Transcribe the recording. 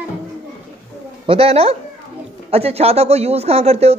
होता है ना? अच्छा, छाता को यूज कहाँ करते हो?